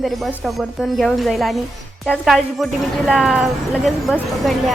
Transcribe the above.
तरी बस स्टॉपवरतून घेऊन जाईल आणि त्याच काळजीपोटी मी तिला लगेच बस पकडली.